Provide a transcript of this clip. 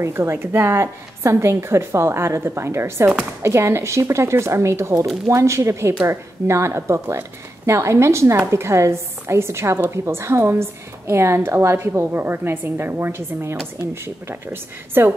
You go like that, something could fall out of the binder. So again, sheet protectors are made to hold one sheet of paper, not a booklet. Now, I mentioned that because I used to travel to people's homes and a lot of people were organizing their warranties and manuals in sheet protectors. So